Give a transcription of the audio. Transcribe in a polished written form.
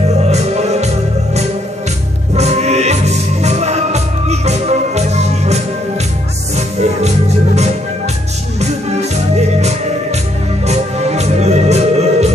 불초한 이 자식 생전 지은 죄 없는.